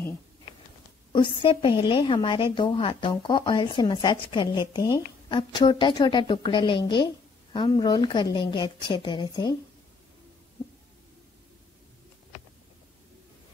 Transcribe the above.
उससे पहले हमारे दो हाथों को ऑयल से मसाज कर लेते हैं। अब छोटा छोटा टुकड़ा लेंगे, हम रोल कर लेंगे अच्छे तरह से।